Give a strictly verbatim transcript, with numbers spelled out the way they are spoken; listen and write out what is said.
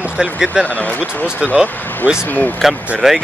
مختلف جدا. أنا موجود في hostel آه واسمه camp الرايجه.